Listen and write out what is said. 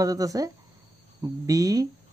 মাজত আছে বি।